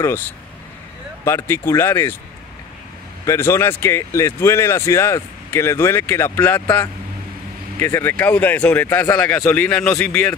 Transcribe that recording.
Particulares, personas que les duele la ciudad, que les duele que la plata que se recauda de sobretasa a la gasolina no se invierte.